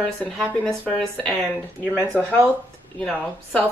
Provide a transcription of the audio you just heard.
First and happiness first and your mental health, you know, self.